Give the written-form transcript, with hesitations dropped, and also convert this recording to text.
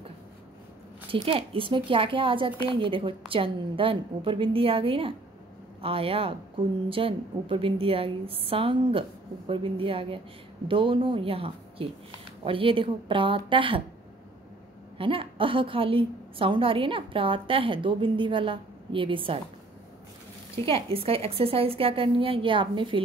ठीक है, इसमें क्या क्या आ जाते हैं, ये देखो चंदन ऊपर बिंदी आ गई ना, आया, गुंजन ऊपर बिंदी आ गई, संग ऊपर बिंदी आ गया, दोनों यहाँ ये। और ये देखो प्रातः है ना, अह खाली साउंड आ रही है ना, प्रातः दो बिंदी वाला, ये विसर्ग। ठीक है, इसका एक्सरसाइज क्या करनी है, ये आपने फिल।